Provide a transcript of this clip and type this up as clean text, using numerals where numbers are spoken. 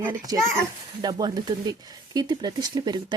చేతికి డబ్బు అందుతుంది. కీర్తి ప్రతిష్టలు పెరుగుతాయి.